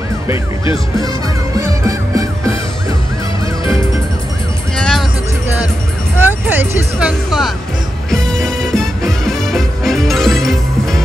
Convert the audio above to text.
Made me dizzy. Yeah, that wasn't too good. Okay, 2 spins left.